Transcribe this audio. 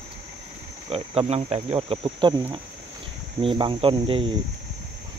กำลังแตกยอดเกือบทุกต้นนะฮะ มีบางต้นที่